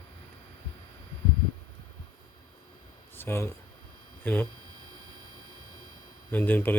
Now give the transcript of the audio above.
Sa, you know, nandyan pa rin.